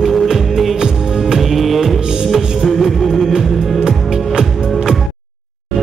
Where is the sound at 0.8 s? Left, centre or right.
Centre.